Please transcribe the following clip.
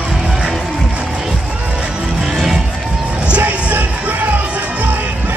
Jason Grills and Brian.